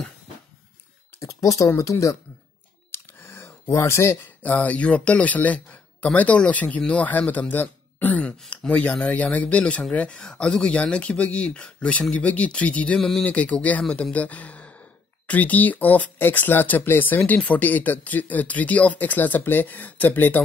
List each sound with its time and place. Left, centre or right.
1.2 s speech: left
2.9 s a sound: left
4.4 s a man's voice: centre